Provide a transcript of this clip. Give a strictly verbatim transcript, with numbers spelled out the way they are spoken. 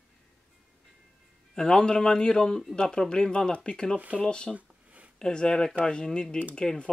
Een andere manier om dat probleem van dat pieken op te lossen is eigenlijk als je niet die gain.